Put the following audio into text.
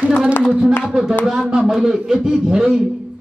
किनभने यो चुनावको दौरानमा मैले यति धेरै।